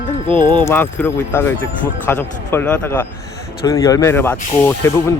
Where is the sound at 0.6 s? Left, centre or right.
Centre.